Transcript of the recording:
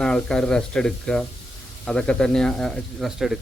ആൾക്കാർ റെസ്റ്റ് എടുക്കുക, അതൊക്കെ തന്നെ റെസ്റ്റ് എടുക്കുക.